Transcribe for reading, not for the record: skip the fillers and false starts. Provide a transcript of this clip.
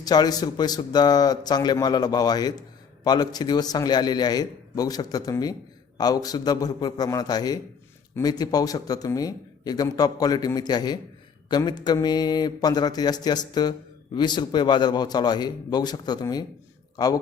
40 रुपयेसुद्धा चांगल्या मालाला भाव आहेत. पालकचे दिवस चांगले आलेले आहेत, बघू शकता तुम्ही. आवकसुद्धा भरपूर प्रमाणात आहे. मेथी पाहू शकता तुम्ही, एकदम टॉप क्वालिटी मेथी आहे. कमीत कमी 15 ते जास्तीत जास्त 20 रुपये बाजारभाव चालू आहे, बघू शकता तुम्ही. आवक.